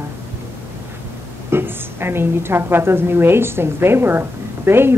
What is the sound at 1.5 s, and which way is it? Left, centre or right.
A woman's voice, right.